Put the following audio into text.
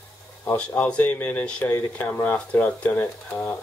I'll zoom in and show you the camera after I've done it.